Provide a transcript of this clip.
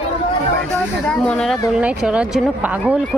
মনারা দোলনায় চড়ার জন্য পাগল।